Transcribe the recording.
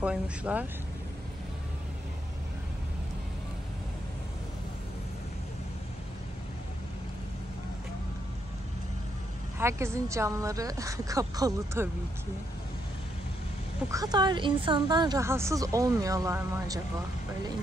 Koymuşlar. Herkesin camları kapalı tabii ki. Bu kadar insandan rahatsız olmuyorlar mı acaba? Böyle.